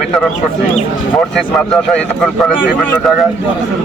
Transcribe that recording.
বিতরণ করছি মসজিদ, মাদ্রাসা, স্কুল, কলেজ বিভিন্ন জায়গায়।